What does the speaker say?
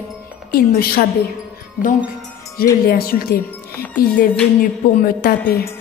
Il me chabait, donc je l'ai insulté. Il est venu pour me taper.